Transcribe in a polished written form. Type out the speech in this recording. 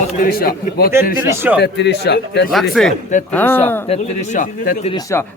3200, 3200, 3300, 3300, 3300, 3300, 3300।